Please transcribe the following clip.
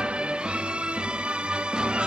(no speech)